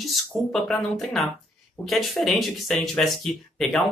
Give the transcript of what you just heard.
Desculpa para não treinar. O que é diferente que se a gente tivesse que pegar um